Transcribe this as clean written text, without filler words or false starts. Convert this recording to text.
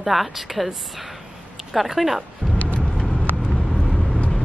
That, because gotta clean up.